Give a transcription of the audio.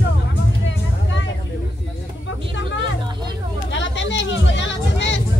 Ya la tenés, hijo, ya la tenés.